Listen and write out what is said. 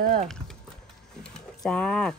อ จ้า